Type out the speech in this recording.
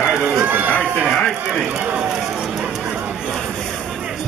Aj, dobro je, aj, sine, aj, sine.